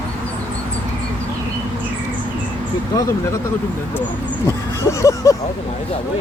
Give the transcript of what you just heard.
그 가슴 내가 닦아주면 된다. 가슴 아니다. 왜?